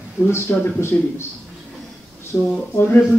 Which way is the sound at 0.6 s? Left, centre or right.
Left.